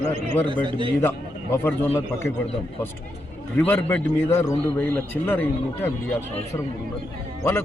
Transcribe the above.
River bed మీద buffer జోన్లకు పక్కకి పెడదాం. First river bed మీద 2000 చిల్లర ఇల్లు ఉంటే అవి తీయాల్సిన అవసరం కూడా ఉన్నది. వాళ్ళ.